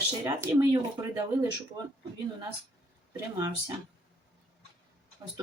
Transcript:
Ряд, і ми його придавили, щоб він у нас тримався. Ось тут.